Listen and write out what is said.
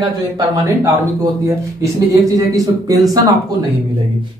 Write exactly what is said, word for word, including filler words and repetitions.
जो एक permanent army को होती है। इसमें एक चीज है कि इसमें पेंशन आपको नहीं मिलेगी।